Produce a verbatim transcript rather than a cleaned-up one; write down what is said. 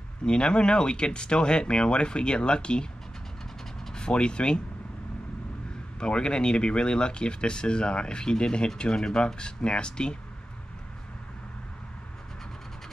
You never know. We could still hit, man. What if we get lucky? forty-three. But we're gonna need to be really lucky if this is, uh, if he did hit two hundred bucks. Nasty.